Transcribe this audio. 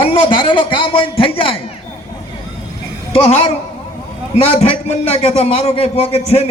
મનનો ધારેલો કામ હોય ને થઈ જાય તો સારું, ના થાય તો મન ના કહેતા, મારો કઈ પોકેટ છે.